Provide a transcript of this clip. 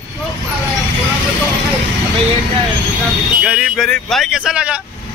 गरीब गरीब भाई, कैसा लगा?